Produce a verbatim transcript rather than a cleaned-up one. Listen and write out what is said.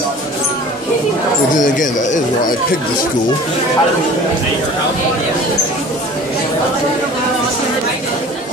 But then again, that is why I picked the school.